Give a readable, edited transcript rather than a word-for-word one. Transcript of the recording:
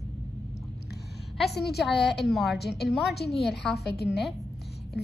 هسه نيجي على ال margin. ال margin هي الحافة قلنا.